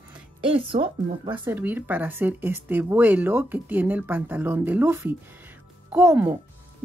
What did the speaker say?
Eso nos va a servir para hacer este vuelo que tiene el pantalón de Luffy. ¿Cómo?